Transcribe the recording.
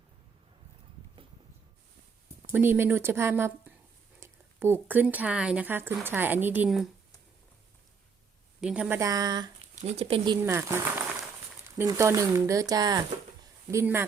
วันนี้เมนูจะพามา ปลูกขึ้นชายนะคะ ขึ้นชายอันนี้ดินธรรมดา นี่จะเป็นดินหมักนะ1 ต่อ 1เด้อจ้า ดินหมัก